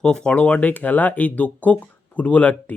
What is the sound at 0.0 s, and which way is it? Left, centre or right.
Speech, centre.